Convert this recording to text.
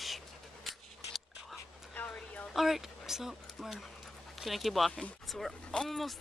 Oh well. Alright, so we're gonna keep walking. So we're almost